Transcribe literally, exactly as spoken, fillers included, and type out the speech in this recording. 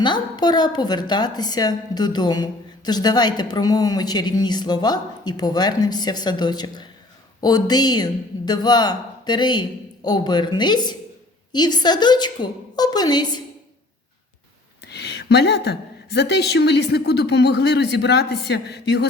Нам пора повертатися додому. Тож давайте промовимо чарівні слова і повернемося в садочок. Один, два, три, обернись і в садочку опинись. Малята, за те, що ми ліснику допомогли розібратися в його